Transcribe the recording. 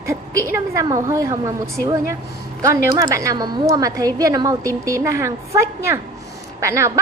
Thật kỹ nó mới ra màu hơi hồng là một xíu thôi nhá. Còn nếu mà bạn nào mà mua mà thấy viên nó màu tím tím là hàng fake nha. Bạn nào.